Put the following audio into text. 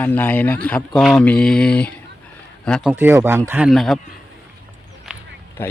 านในนะครับก็มี นักท่องเที่ยวบางท่านนะครับ ใส่